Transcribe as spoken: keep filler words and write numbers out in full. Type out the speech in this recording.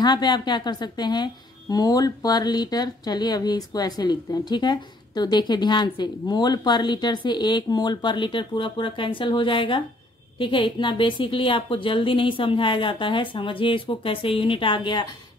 यहाँ पे आप क्या कर सकते हैं, मोल पर लीटर, चलिए अभी इसको ऐसे लिखते हैं, ठीक है। तो देखिए ध्यान से, मोल पर लीटर से एक मोल पर लीटर पूरा पूरा कैंसिल हो जाएगा, ठीक है। इतना बेसिकली आपको जल्दी नहीं समझाया जाता है, समझिए इसको कैसे यूनिट आ गया।